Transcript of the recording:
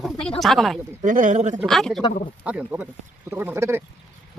ಸಾಕು ಮಾರ್ರೆ.